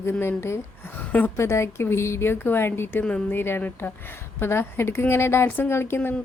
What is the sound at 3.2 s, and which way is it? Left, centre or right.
A woman's voice, left.